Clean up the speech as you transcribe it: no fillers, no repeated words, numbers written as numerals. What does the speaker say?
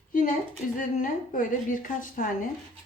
Yine üzerine böyle birkaç tane